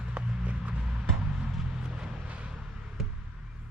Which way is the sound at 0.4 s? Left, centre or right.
Right.